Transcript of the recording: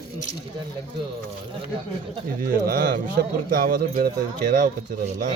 ಇದೆಯಲ್ಲ, ವಿಷಪೂರಿತ ಹಾವಾದ್ರೆ ಬೇರೆ ಥರ, ಇದು ಕೆರೆ ಹಾವು ಕಚ್ಚಿರೋದಲ್ಲ.